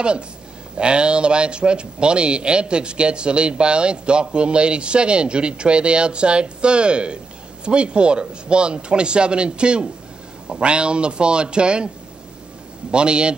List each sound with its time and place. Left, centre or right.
0.7 s speech: right
12.9 s speech: right